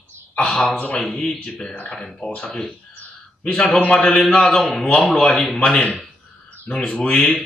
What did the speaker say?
a hang zong ahi hi cih pen a thakin phawksak hi. Misiangtho Magdalena zong nuam lua ahih manin nungzui